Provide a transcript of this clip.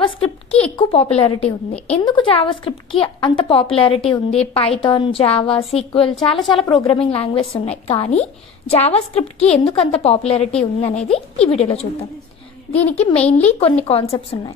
స్క్రిప్ట్కి ఎక్కువ పాపులారిటీ ఉంది. ఎందుకు జావా స్క్రిప్ట్కి అంత పాపులారిటీ ఉంది? పైథాన్, జావా, సీక్వెల్ చాలా చాలా ప్రోగ్రామింగ్ లాంగ్వేజెస్ ఉన్నాయి. కానీ జావా స్క్రిప్ట్కి ఎందుకు అంత పాపులారిటీ ఉందనేది ఈ వీడియోలో చూద్దాం. దీనికి మెయిన్లీ కొన్ని కాన్సెప్ట్స్ ఉన్నాయి.